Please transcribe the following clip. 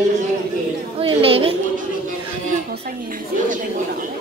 Ôi, đẹp ấy. Màu xanh thì sẽ trở thành màu đỏ đấy.